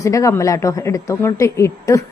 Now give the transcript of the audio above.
കമ്മലാട്ടോ എടുത്തങ്ങോട്ട് ഇട്ടു.